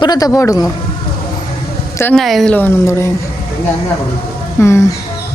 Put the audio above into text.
புறத்தை போடுங்க. தேங்காய் எதில் ஒன்று போடுங்க. ம்.